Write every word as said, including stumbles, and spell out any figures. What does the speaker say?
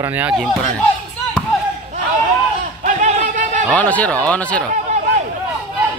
Niya, game pa niya. Ono zero, ono zero.